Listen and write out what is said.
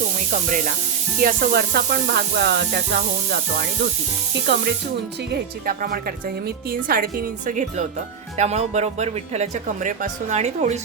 तुम्ही कमरेला की असं वरचा पण भाग त्याचा होऊन जातो. आणि धोती ही कमरेची उंची घ्यायची, त्याप्रमाणे करायचं. हे मी 3-3.5 इंच घेतलं होतं, त्यामुळं बरोबर विठ्ठलाच्या कमरेपासून आणि थोडी.